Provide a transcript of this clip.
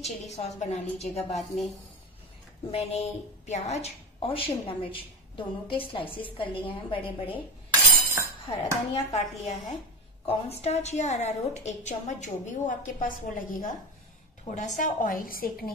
Chilli sauce बना लीजिएगा बाद में। मैंने प्याज और शिमला मिर्च दोनों के स्लाइसेस कर लिए हैं बड़े बड़े। हरा धनिया काट लिया है। कॉर्नस्टार्च या अरारोट 1 चम्मच जो भी हो आपके पास वो लगेगा। थोड़ा सा ऑयल सेकने।